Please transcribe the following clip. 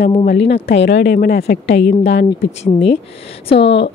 మళ్ళీ నాకు థైరాయిడ్ ఏమైనా ఎఫెక్ట్ అయ్యిందా అనిపించింది. సో.